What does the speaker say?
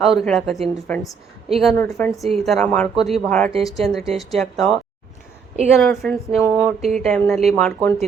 ಅವ್ರಿಗೆ ಹೇಳಕತ್ತೀನಿ ರೀ ಫ್ರೆಂಡ್ಸ್. ಈಗ ನೋಡಿರಿ ಫ್ರೆಂಡ್ಸ್, ಈ ಥರ ಮಾಡ್ಕೊರಿ, ಭಾಳ ಟೇಸ್ಟಿ ಅಂದರೆ ಟೇಸ್ಟಿ ಆಗ್ತಾವೆ. ಈಗ ನೋಡಿ ಫ್ರೆಂಡ್ಸ್, ನೀವು ಟೀ ಟೈಮ್ನಲ್ಲಿ ಮಾಡ್ಕೊಂಡು.